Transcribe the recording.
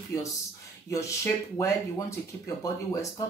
Your shape well, you want to keep your body well, stop.